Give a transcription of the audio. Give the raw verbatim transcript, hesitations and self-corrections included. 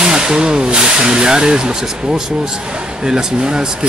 A todos los familiares, los esposos, eh, las señoras que